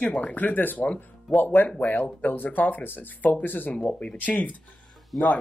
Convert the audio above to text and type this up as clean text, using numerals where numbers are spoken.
Good one. Include this one. What went well builds our confidence. It focuses on what we've achieved. Now,